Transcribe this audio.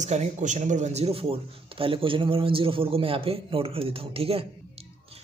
करेंगे question number 104। तो पहले क्वेश्चन नंबर 104 को मैं यहाँ पे नोट कर देता हूँ, ठीक है।